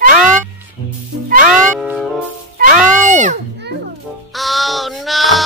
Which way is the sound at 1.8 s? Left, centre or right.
Centre.